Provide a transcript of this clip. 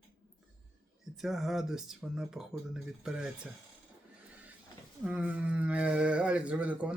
І ця гадость, вона, походу, не відпереться. Алекс зробив.